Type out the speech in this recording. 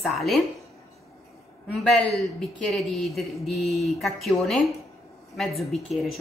Sale, un bel bicchiere di cacchione, mezzo bicchiere.